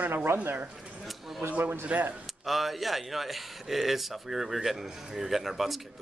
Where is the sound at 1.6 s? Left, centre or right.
Right.